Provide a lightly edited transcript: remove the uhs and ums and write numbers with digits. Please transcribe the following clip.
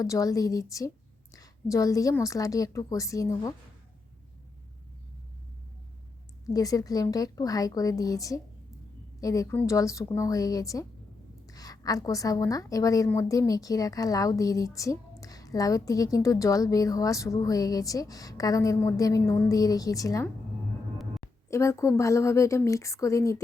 জল দিয়ে দিচ্ছি। জল দিয়ে মশলাটি একটু কষিয়ে নেব। গ্যাসের ফ্লেমটা একটু হাই করে দিয়েছি। এ দেখুন জল শুকনো হয়ে গেছে, আর কষাবো না। এবার এর মধ্যে মেখে রাখা লাউ দিয়ে দিচ্ছি। লাউয়ের থেকে কিন্তু জল বের হওয়া শুরু হয়ে গেছে, কারণ এর মধ্যে আমি নুন দিয়ে রেখেছিলাম। এবার খুব ভালোভাবে এটা মিক্স করে নিতে।